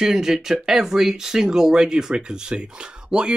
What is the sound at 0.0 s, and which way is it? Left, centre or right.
Speech, centre.